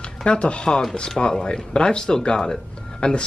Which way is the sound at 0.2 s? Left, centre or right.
Left.